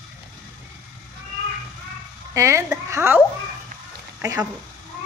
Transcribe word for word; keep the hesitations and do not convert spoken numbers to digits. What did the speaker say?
And how? I have.